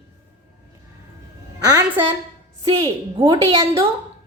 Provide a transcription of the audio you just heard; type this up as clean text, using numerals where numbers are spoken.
Answer C గూటియందు.